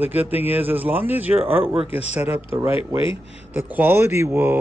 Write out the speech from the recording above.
The good thing is, as long as your artwork is set up the right way, the quality will